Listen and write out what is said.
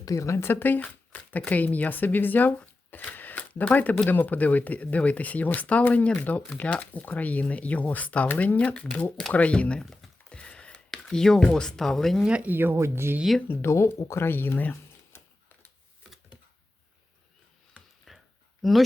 14. Таке ім'я собі взяв. Давайте будемо дивитися його ставлення для України. Його ставлення до України. Його ставлення і його дії до України. Ну,